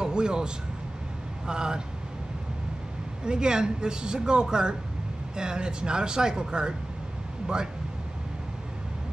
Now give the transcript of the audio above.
Wheels. And again, this is a go-kart, and it's not a cyclekart, but